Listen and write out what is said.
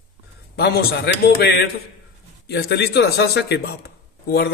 Vamos a remover. Y ya está listo la salsa kebab. Guarda.